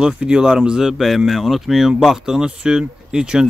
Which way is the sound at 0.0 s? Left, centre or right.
Centre.